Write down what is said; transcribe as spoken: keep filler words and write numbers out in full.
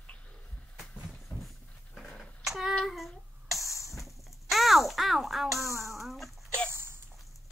Ow, ow, ow, ow, ow, ow.